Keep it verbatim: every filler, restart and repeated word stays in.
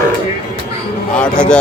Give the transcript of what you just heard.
আট হাজার।